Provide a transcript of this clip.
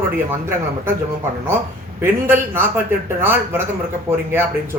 மந்திரங்களை மட்டும் ஜெபம் பண்ணணும். பெண்கள் 48 நாள் விரதம் இருக்க போறீங்க அப்படின்னு.